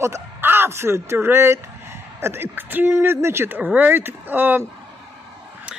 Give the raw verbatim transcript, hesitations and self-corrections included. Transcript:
At absolute rate, at extremely, значит, rate. Uh,